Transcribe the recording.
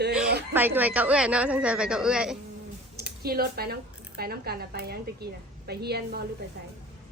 ไปกับเอื้อยเนาะ สงสัยไปกับเอื้อย. ขี่รถไปนำกันน่ะ ไปหยังแต่กี้น่ะ ไปเฮียนบ่หรือไปไส?